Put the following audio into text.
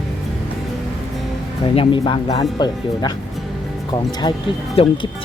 แต่ยังมีบางร้านเปิดอยู่นะ ของใช้กิ๊บจงกิ๊บ